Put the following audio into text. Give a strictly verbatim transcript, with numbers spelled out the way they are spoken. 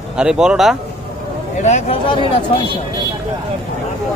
আর এই বড়টা? এটা এক হাজার, এটা ছয়শো।